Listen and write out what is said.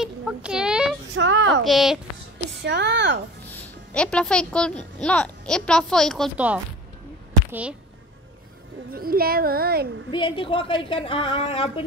Okay. 12. Okay. It's 12. 8 plus 4 equal, not 8 plus 4 equal 12. Okay. 11. Bi, nanti kau akan ikan apa.